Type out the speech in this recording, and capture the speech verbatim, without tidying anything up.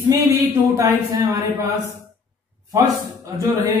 इसमें भी two types हैं हमारे पास। फर्स्ट जो रहे।